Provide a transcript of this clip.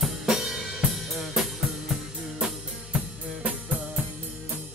Every move you make, every vow you.